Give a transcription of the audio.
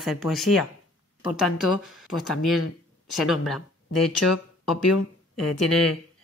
Hacer poesía. Por tanto, pues también se nombran. De hecho, Opium tiene